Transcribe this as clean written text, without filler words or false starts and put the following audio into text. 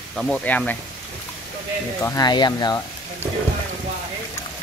Có một em này, có hai em rồi.